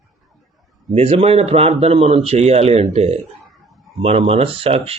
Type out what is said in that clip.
నిజమైన ప్రార్థన మనం చేయాలి అంటే మన మనస్సాక్షి.